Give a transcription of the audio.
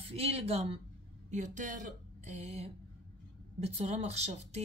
להפעיל גם יותר בצורה מחשבתית.